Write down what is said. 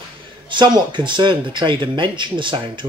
Somewhat concerned, the trader mentioned the sound to